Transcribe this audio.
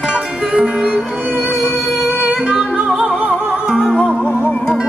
Mi dolor.